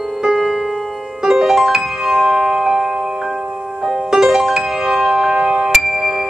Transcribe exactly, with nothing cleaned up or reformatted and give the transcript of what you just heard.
(no speech)